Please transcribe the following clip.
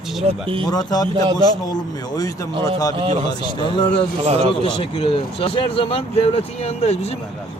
Murat Bey'in Murat abi de binada boşuna olunmuyor. O yüzden Murat abi diyorlar işte. Allah razı olsun. Çok teşekkür ederim. Biz her zaman devletin yanındayız. Bizim